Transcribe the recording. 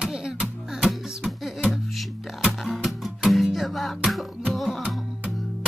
And ask me if she died, if I could go on.